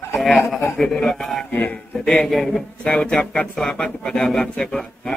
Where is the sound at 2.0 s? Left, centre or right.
Centre.